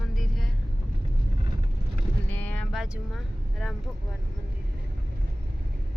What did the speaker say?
મંદિર છે અને આ બાજુમાં રામ ભગવાનનું મંદિર છે.